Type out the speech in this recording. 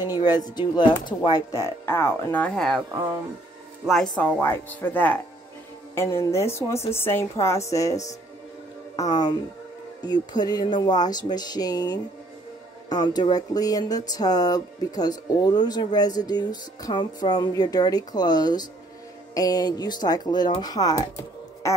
Any residue left to wipe that out, and I have Lysol wipes for that. And then this one's the same process. You put it in the wash machine, directly in the tub, because odors and residues come from your dirty clothes, and you cycle it on hot.